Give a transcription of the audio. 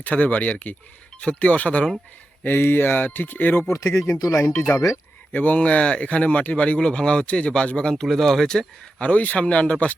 ছাদের বাড়ি আর কি, সত্যি অসাধারণ। এই ঠিক এর ওপর থেকেই কিন্তু লাইনটি যাবে এবং এখানে মাটির বাড়িগুলো ভাঙা হচ্ছে। এই যে বাঁশবাগান তুলে দেওয়া হয়েছে, আর ওই সামনে আন্ডারপাস।